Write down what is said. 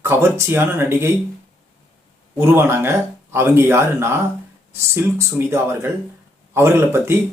கவர்ச்சியான நடிகை உருவானாங்க. அவங்க யாருன்னா சில்க் ஸ்மிதா அவர்கள். அவர்களை பற்றி